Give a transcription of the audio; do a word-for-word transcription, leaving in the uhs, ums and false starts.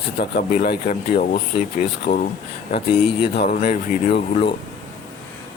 থাকা বেল আইকনটি অবশ্যই প্রেস করুন, যাতে এই যে ধরনের ভিডিওগুলো।